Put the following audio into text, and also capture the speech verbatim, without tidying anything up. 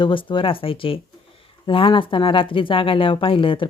बंदोबस्तवर असायचे. लहान असताना रात्री जाग आल्यावर पाहिलं तर.